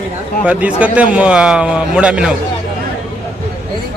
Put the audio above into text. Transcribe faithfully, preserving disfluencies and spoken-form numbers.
పది తీసుకొస్తే మూ- మూడు అమ్మినావు.